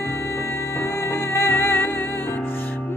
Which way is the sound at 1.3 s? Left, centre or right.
Left.